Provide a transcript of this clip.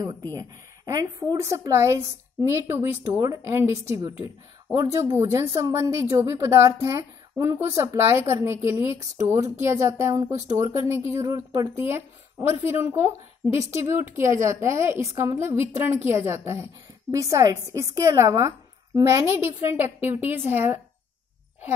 होती है। And food supplies need to be stored and distributed. और जो भोजन संबंधी जो भी पदार्थ हैं उनको सप्लाई करने के लिए स्टोर किया जाता है, उनको स्टोर करने की जरूरत पड़ती है और फिर उनको डिस्ट्रीब्यूट किया जाता है, इसका मतलब वितरण किया जाता है। बिसाइड्स, इसके अलावा many different activities have।